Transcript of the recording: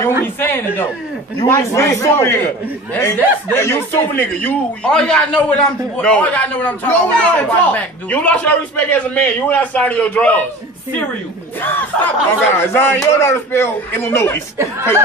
You be saying it though. You super nigga. And you super nigga. You. All y'all know what I'm. All y'all know what I'm talking about. Watch back, dude. You lost your respect as a man. You went outside of your drawers. Cereal. Stop. Oh God, Zion, you don't know how to spell Illinois.